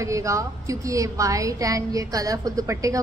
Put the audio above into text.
लगेगा क्योंकि ये वाइट एंड ये कलरफुल दुपट्टे का।